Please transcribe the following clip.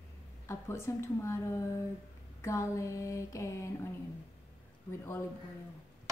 I put some tomato, garlic and onion with olive oil.